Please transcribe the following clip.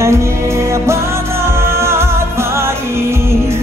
Небо на двоих.